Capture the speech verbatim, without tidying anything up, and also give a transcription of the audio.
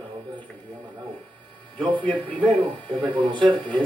De la alcaldía de Managua. Yo fui el primero en reconocer que